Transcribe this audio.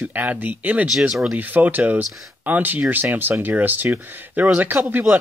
To add the images or the photos onto your Samsung Gear S2. There was a couple people that